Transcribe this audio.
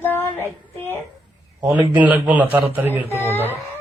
অনেকদিন। অনেকদিন লাগবো না, তাড়াতাড়ি বের করবো, দাঁড়া।